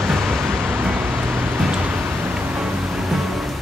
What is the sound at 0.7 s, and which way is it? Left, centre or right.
Vehicle, right.